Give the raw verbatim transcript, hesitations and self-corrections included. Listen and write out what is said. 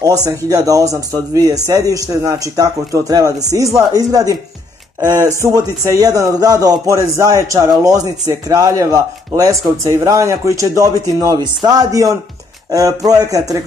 osam hiljada osamsto dvije sedište, znači tako to treba da se izla-, izgradi. E, Subotica je jedan od gradova pored Zaječara, Loznice, Kraljeva, Leskovca i Vranja koji će dobiti novi stadion. E, projekat